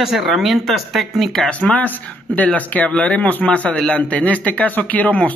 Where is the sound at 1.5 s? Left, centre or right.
Left.